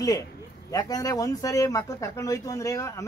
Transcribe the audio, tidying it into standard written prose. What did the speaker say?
ಇಲ್ಲಿ ಯಾಕಂದ್ರೆ ಒಂದ್ಸರಿ ಮಕ್ಳು ಕರ್ಕೊಂಡು ಹೋಯ್ತು ಅಂದ್ರೆ.